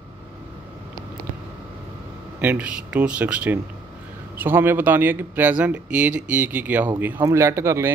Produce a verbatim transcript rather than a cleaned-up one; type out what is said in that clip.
into sixteen. So हमें बतानी है कि प्रेजेंट एज ए की क्या होगी। हम लेट कर लें।